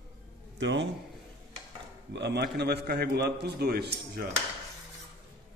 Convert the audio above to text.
Então, a máquina vai ficar regulada para os dois já.